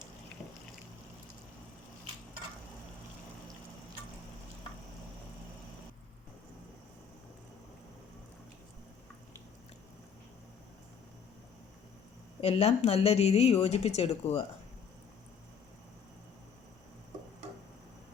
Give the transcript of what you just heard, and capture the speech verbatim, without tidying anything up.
എല്ലാം നല്ല രീതിയിൽ യോജിപ്പിച്ചെടുക്കുക.